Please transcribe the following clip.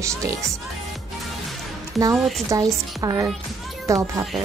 Steaks. Now let's dice our bell pepper.